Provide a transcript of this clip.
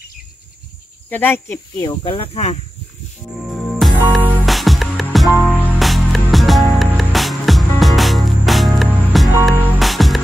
จะได้เก็บเกี่ยวกันละค่ะ